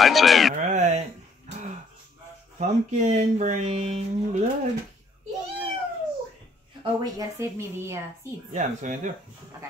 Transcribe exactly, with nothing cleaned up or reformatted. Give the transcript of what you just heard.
All right. Pumpkin brain, look. Ew. Oh wait, you gotta save me the uh, seeds. Yeah, that's what I'm gonna do. Okay.